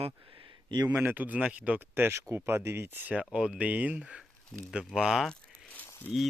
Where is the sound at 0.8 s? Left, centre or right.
Right.